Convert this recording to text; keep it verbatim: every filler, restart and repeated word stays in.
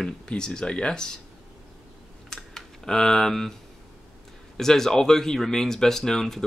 Pieces, I guess. Um, it says, although he remains best known for the